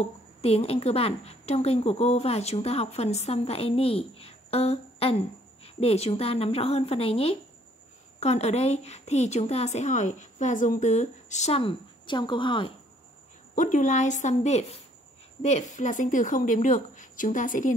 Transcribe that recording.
Tiếng Anh cơ bản trong kênh của cô và chúng ta học phần some và any, a, an để chúng ta nắm rõ hơn phần này nhé. Còn ở đây thì chúng ta sẽ hỏi và dùng từ some trong câu hỏi. Would you like some beef? Beef là danh từ không đếm được. Chúng ta sẽ điền.